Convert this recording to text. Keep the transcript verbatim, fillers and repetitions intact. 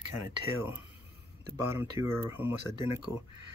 Kind of tell. The bottom two are almost identical.